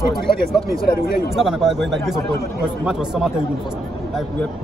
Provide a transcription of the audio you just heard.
Speak to the audience, not me, so that they will hear you. It's not by my power, but by the grace of God. Because the match was somehow terrible in the first half. Like we were